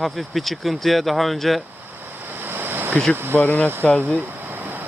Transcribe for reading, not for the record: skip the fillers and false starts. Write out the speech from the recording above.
Hafif bir çıkıntıya daha önce küçük barınak tarzı.